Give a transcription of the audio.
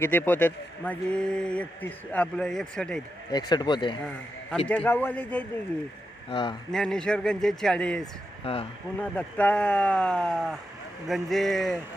किती पोते आहेत? माझी 31, आपलं 61 आहेत. 61 पोते. हां, आमच्या गाववालेच आहेत की. ज्ञानेश्वर गंजे 40. पुन्हा दत्ता गंजे.